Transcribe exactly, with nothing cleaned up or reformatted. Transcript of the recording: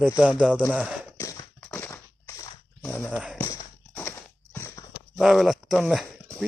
Vedetään täältä nää, nää, nää väylät tonne.